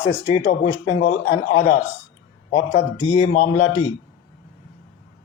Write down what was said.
State of West Bengal and others, অর্থাৎ DA মামলাটি।